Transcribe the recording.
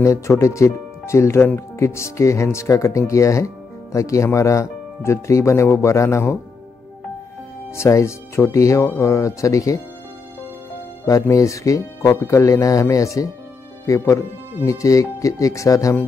मैंने छोटे children kids के हैंड्स का कटिंग किया है ताकि हमारा जो ट्री बने वो बड़ा ना हो, साइज छोटी है और अच्छा दिखे। बाद में इसकी कॉपी कर लेना है हमें। ऐसे पेपर नीचे एक साथ हम।